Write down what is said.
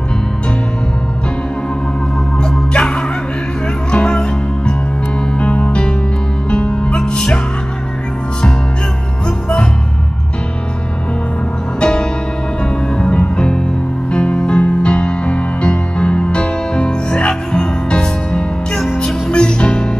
A guiding light that shines in the night. Heaven's gift to me.